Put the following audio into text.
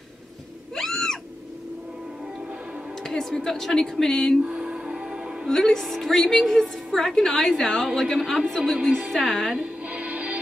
Okay, so we've got Chani coming in, literally screaming his fracking eyes out, like I'm absolutely sad.